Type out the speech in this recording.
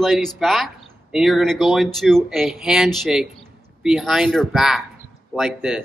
Lady's back, and you're going to go into a handshake behind her back like this.